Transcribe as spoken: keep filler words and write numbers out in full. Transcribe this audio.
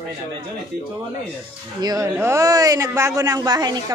Yun. Oy, nagbago na ang bahay ni.